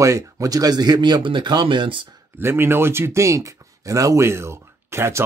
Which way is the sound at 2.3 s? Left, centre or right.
Right.